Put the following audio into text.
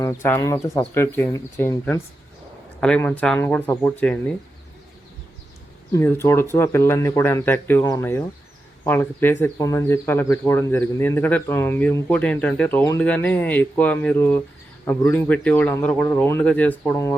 Channel అయితే subscribe చేయండి friends. అలాగే మన ఛానల్ కూడా సపోర్ట్ చేయండి. మీరు చూడొచ్చు ఆ పిల్లలన్నీ కూడా ఎంత యాక్టివ్గా ఉన్నాయో. వాళ్ళకి ప్లేస్ ఎక్కువ ఉందని చెప్పి అలా పెట్టుకోవడం జరిగింది. ఎందుకంటే మీరు ఇంకోటి ఏంటంటే రౌండ్గానే ఎక్కువ మీరు బ్రూడింగ్ పెట్టేవాళ్ళు అందరూ కూడా రౌండ్గా చేసుకోవడం.